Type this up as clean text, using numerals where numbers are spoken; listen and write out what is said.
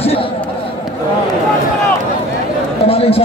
مالک۔